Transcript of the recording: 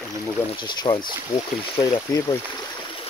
And then we're going to just try and walk him straight up here, bro.